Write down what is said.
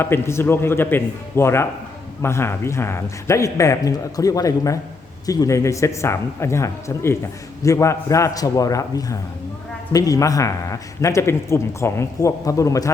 เป็นพิษณุโลกนี่ก็จะเป็นวรมหาวิหาร และอีกแบบหนึ่งเขาเรียกว่าอะไรรู้ไหมที่อยู่ในเซต3อันนี้ค่ะชั้นเอกเนี่ยเรียกว่าราชวรวิหาร ไม่มีมหา นั่นจะเป็นกลุ่มของพวกพระบรมธาตุ